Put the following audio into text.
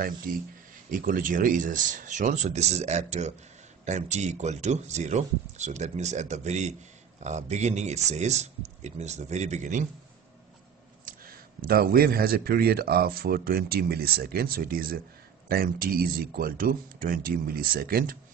Time t equal to 0 is as shown. So this is at time t equal to 0. So that means at the very beginning, it says, it means the very beginning. The wave has a period of 20 milliseconds. So it is time t is equal to 20 millisecond.